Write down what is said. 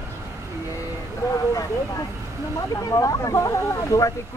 Tu vai ter que.